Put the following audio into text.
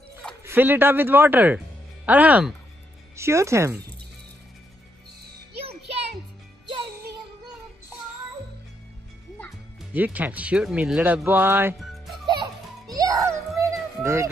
Fill it up with water. Arham, shoot him. You can't get me, little boy. No. You can't shoot me, little boy. You little boy. There.